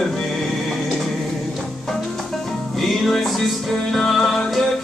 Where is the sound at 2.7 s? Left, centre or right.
Centre.